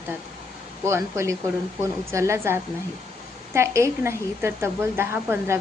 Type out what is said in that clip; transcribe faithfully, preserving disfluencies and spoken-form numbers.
पण पलीकडून फोन उचलला जात नाही. त्या एक नाही तर तब्बल दहा पंधरा.